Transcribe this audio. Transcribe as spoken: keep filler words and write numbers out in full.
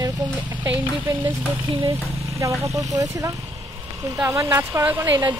এরকম একটা independence day থিমে জামা কাপড় পরেছিলাম, কিন্তু আমার নাচ করার কোনো এনার্জি।